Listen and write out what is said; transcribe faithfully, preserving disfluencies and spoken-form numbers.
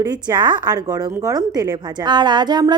চা আর গরম গরম তেলে ভাজা। আর আজ আমরা।